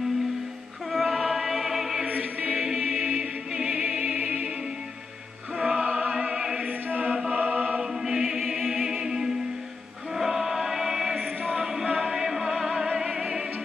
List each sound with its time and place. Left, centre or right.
0.9 s chant: centre
2.0 s choir: right
2.5 s choir: centre
3.0 s music: right
5.6 s choir: right
6.1 s music: right
6.6 s choir: right
7.3 s choir: right
7.8 s music: centre
10.1 s choir: centre
11.6 s music: centre